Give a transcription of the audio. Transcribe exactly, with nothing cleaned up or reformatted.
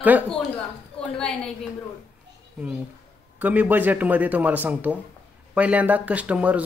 क- Kondhwa Kondhwa N I B M road. हम्म, कमी बजेटमध्ये तुम्हाला सांगतो. पहिल्यांदा कस्टमर.